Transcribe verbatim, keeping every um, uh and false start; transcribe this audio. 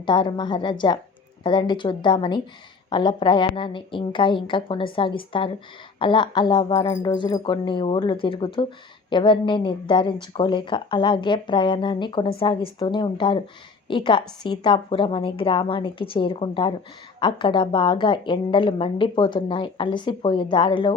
అంటారు మహారాజా. పదండి చూద్దామని వాళ్ళ ప్రయాణాన్ని ఇంకా ఇంకా కొనసాగిస్తారు. అలా అలా వారం రోజులు కొన్ని ఊర్లు తిరుగుతూ ఎవరిని నిర్ధారించుకోలేక అలాగే ప్రయాణాన్ని కొనసాగిస్తూనే ఉంటారు. ఇక సీతాపురం అనే గ్రామానికి చేరుకుంటారు. అక్కడ బాగా ఎండలు మండిపోతున్నాయి. అలసిపోయి దారిలో.